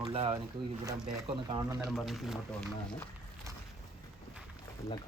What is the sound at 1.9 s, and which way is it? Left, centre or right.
Speech, centre.